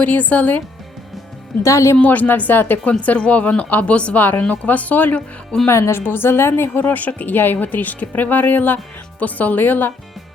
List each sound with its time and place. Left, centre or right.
0.0 s speech: left
1.6 s a woman's voice: left
2.0 s speech: left
3.0 s speech: left
5.6 s speech: left
6.0 s a woman's voice: left
6.8 s speech: left